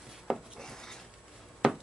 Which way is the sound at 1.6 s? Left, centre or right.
Right.